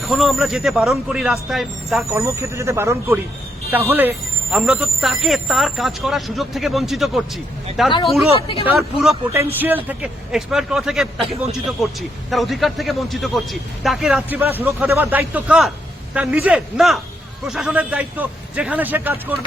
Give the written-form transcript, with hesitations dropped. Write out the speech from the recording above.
এখনো আমরা যেতে বারণ করি রাস্তায়, তার কর্মক্ষেত্রে যেতে বারণ করি, তাহলে আমরা তো তাকে তার কাজ করার সুযোগ থেকে বঞ্চিত করছি, তার পুরো পোটেনশিয়াল থেকে এক্সপায়ার করা থেকে তাকে বঞ্চিত করছি, তার অধিকার থেকে বঞ্চিত করছি। তাকে রাত্রিবেলা সুরক্ষা দেওয়ার দায়িত্ব কার? তার নিজের না, প্রশাসনের দায়িত্ব, যেখানে সে কাজ করবে।